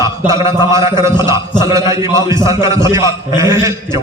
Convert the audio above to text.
दगडाचा मारा करत होता. सगळं काही ती माऊली सहन करत होती. मग.